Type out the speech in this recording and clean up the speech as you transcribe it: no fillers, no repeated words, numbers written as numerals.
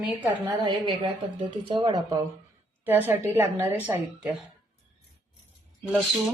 मी करणार आहे वेगळ्या पद्धतीचा वडापाव. त्यासाठी लागणारे साहित्य: लसूण.